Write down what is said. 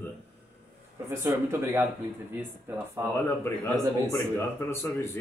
Professor, muito obrigado pela entrevista, pela fala. Olha, obrigado pela sua visita.